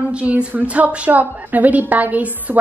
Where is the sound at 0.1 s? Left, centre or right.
Centre.